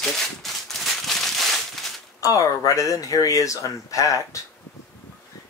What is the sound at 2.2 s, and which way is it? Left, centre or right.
Speech, left.